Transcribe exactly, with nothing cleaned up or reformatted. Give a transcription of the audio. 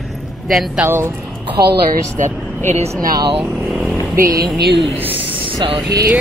Dental colors that it is now being used. So here.